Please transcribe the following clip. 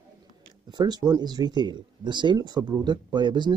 The first one is retail, the sale of a product by a business.